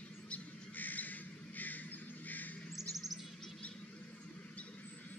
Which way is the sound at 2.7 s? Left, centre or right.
Centre.